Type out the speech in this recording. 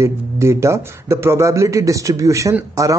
data, the probability distribution